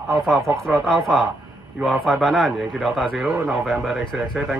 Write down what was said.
Alpha Foxtrot Alpha. You are 5 by 9, Yankee Delta 0, November X-ray X-ray. Thank